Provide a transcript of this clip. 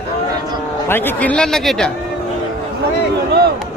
ভাই কি কিনলেন নাকি এটা?